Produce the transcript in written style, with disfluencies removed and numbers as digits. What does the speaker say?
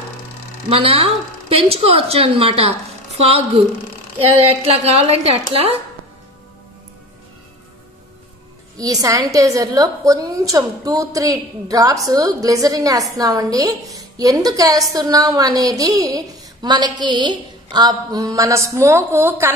మన పెంచుకోవచ్చు అన్నమాట. ఫాగ్ ఎట్లా కావాలంటే అట్లా. ఈ శానిటైజర్లో కొంచెం 2-3 డ్రాప్స్ గ్లిజరిన్ వేస్తున్నామండి. ఎందుకు వేస్తున్నాం అనేది మనకి మన స్మోక్.